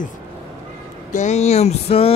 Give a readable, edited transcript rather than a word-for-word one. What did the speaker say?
Damn, son.